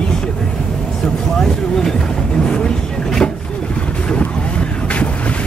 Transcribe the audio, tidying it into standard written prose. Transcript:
Shipping. Supplies are limited and free shipping here soon. So call now.